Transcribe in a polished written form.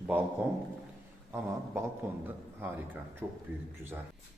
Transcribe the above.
Balkon ama balkon da harika. Çok büyük, güzel.